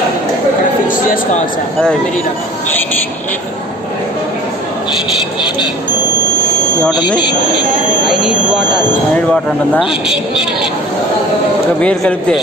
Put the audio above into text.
ఇక్కడ ఫిక్స్ చేసుకోవాలి సార్. అదే. మెరీలో. ఏముంటుంది? I need water. I need water ఉంటుందా? ఒక బీర్ కలిపితే.